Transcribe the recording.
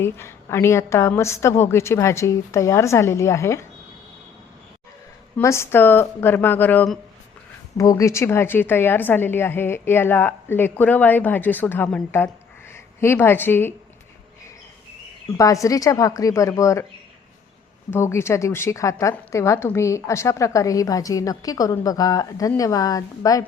आणि आता मस्त भोगीची भाजी तयार झालेली आहे. मस्त गरमागरम भोगीची भाजी तयार झालेली आहे. याला लेकुरवाळी भाजीसुद्धा म्हणतात. ही भाजी बाजरीच्या भाकरीबरोबर भोगीच्या दिवशी खातात. तेव्हा तुम्ही अशा प्रकारे ही भाजी नक्की करून बघा. धन्यवाद. बाय.